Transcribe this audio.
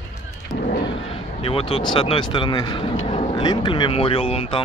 И вот тут с одной стороны Линкольн Мемориал, вон там.